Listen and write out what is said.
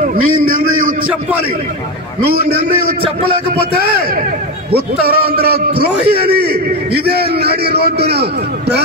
నీ నిర్ణయం చెప్పాలి. నువ్వు నిర్ణయం చెప్పలేకపోతే ఉత్తరాంధ్ర ద్రోహి అని ఇదే నడి రోడ్డున.